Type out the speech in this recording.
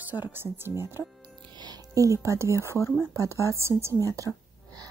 40 сантиметров или по две формы по 20 сантиметров.